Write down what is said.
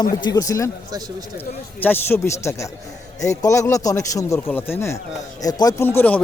বিক্রি করছিলেন? 420 টাকা। এই কলাগুলো তো অনেক সুন্দর কলা, তাই না? কয় পুন করে হবে?